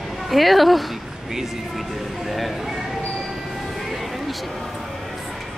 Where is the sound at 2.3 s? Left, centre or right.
Centre.